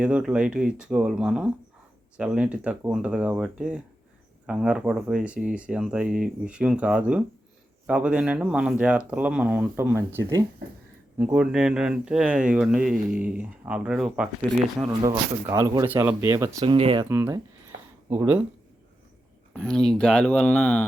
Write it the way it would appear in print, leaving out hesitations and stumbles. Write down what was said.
ఏదో ఒకటి లైట్గా ఇచ్చుకోవాలి మనం. చల్లనీటి తక్కువ ఉంటుంది కాబట్టి కంగారు పడిపోయేసి అంత ఈ విషయం కాదు. కాకపోతే ఏంటంటే మనం జాగ్రత్తల్లో మనం ఉండటం మంచిది. ఇంకోటి ఏంటంటే ఇవన్నీ ఆల్రెడీ ఒక పక్క తిరిగేసాం, రెండో పక్క గాలి కూడా చాలా బీభత్సంగా వేస్తుంది. ఇప్పుడు ఈ గాలి వలన.